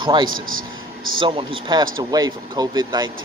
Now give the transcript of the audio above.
Crisis. Someone who's passed away from COVID-19.